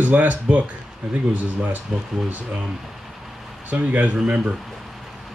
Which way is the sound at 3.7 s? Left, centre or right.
Right.